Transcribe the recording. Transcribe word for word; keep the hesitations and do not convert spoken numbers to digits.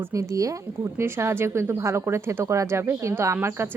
ঘুটনি দিয়ে, ঘুটনির সাহায্যে কিন্তু ভালো করে থেতো করা যাবে, কিন্তু আমার কাছে।